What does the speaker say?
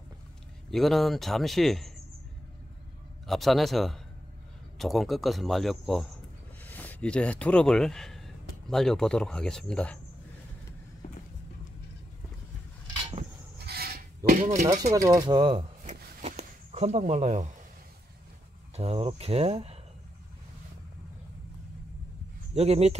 이거는 잠시 앞산에서 조금 꺾어서 말렸고, 이제 두릅을 말려 보도록 하겠습니다. 요즘은 날씨가 좋아서 금방 말라요. 자, 이렇게 여기 밑에.